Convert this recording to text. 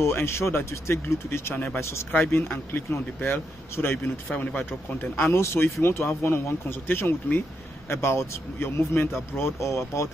So ensure that you stay glued to this channel by subscribing and clicking on the bell so that you'll be notified whenever I drop content. And also, if you want to have one-on-one consultation with me about your movement abroad or about